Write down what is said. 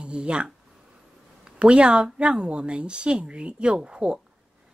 一样，不要让我们陷于诱惑。